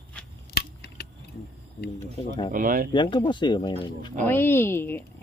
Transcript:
อันนี้ก็ต้องหา เอาไหม เพียงก็บ่ซื้อใหม่เลย โอ้ย